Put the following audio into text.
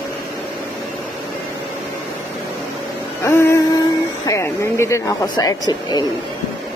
Ayan, nandito na ako sa exit A.